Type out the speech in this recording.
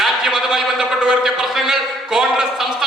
രാജ്യം അതുമായി ബന്ധപ്പെട്ട് ഉയർത്തിയ പ്രശ്നങ്ങൾ കോൺഗ്രസ് സംസ്ഥാന.